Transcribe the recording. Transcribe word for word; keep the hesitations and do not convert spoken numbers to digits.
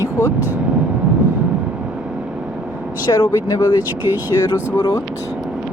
Ход. Ще робить невеличкий розворот.